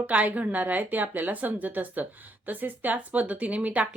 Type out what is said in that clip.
काय घडणार आहे ते आपल्याला समजत असतं. तसेच त्याच पद्धतीने मी टाकले.